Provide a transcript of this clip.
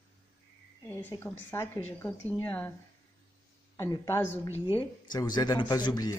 Et c'est comme ça que je continue à ne pas oublier. Ça vous aide à ne pas oublier.